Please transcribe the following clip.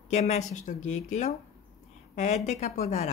Και μέσα στον κύκλο 11 ποδαράκια.